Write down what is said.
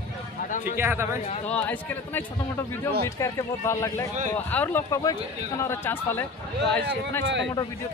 ठीक है तबे। तो आज के इतना ही छोटो मोटो वीडियो मीट करके बहुत ভালো লাগলে। तो और लोग पाबो एखान और चांस पाले। तो आज इतना ही छोटो मोटो वीडियो।